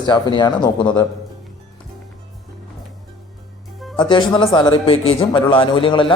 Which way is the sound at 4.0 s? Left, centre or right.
Centre.